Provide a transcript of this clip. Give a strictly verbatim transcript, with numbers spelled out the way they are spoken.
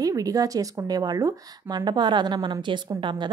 విడిగా చేసుకునే వాళ్ళు మండపారాధన మనం చేసుకుంటాం కదా.